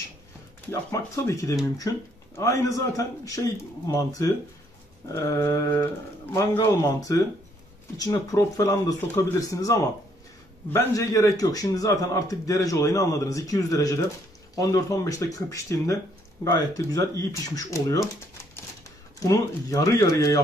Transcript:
Yapmak tabii ki de mümkün. Aynı zaten şey mantığı, mangal mantığı. İçine prop falan da sokabilirsiniz ama bence gerek yok. Şimdi zaten artık derece olayını anladınız. 200 derecede 14-15 dakika piştiğinde gayet de güzel, iyi pişmiş oluyor. Bunu yarı yarıya.